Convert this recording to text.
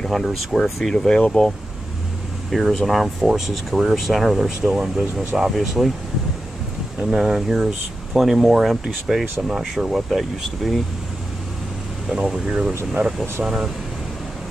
800 square feet available. Here's an Armed Forces Career Center. They're still in business, obviously. And then here's plenty more empty space. I'm not sure what that used to be. Then over here, there's a medical center.